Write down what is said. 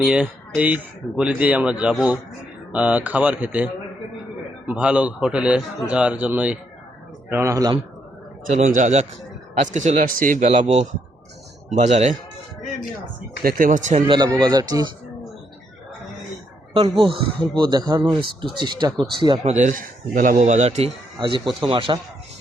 নিয়ে এই গলি দিয়ে আমরা যাব খাবার খেতে, ভালো হোটেলে যাওয়ার জন্যই রওনা হলাম। চলুন যা যাক। আজকে চলে আসছি বেলাবো বাজারে। দেখতে পাচ্ছেন বেলাবো বাজারটি, অল্প অল্প দেখানোর একটু চেষ্টা করছি আপনাদের। বেলাবো বাজারটি আজই প্রথম আসা।